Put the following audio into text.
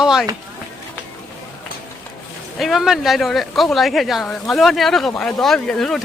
ပါပြီအိမ်မမက်လိုက်တော့တဲ့ကောက်ကိုလိုက်ခဲ့ကြတော့လေငါတို့ကနှစ်ယောက်တော့ကမှလည်းသွားပြီတို့။